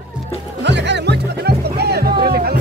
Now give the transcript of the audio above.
No le jale mucho para que no se voltee.